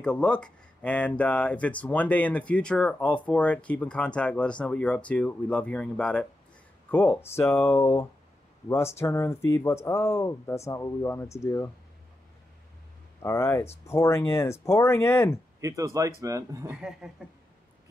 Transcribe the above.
A look. And if it's one day in the future, all for it. Keep in contact. Let us know what you're up to. We love hearing about it. Cool. So Russ Turner in the feed. What's, oh, that's not what we wanted to do. All right. It's pouring in. It's pouring in. Keep those likes, man.